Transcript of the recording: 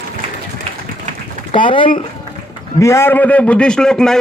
कारण बिहारमध्ये बुद्धिस्ट लोक नाही.